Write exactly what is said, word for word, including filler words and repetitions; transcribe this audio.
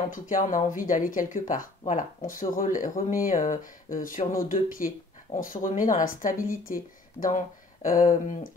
En tout cas, on a envie d'aller quelque part. Voilà, on se remet euh, euh, sur nos deux pieds. On se remet dans la stabilité, dans euh,